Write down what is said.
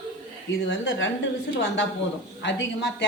இது வந்து 2 விசில் வந்தால் போதும். அதிகமாக.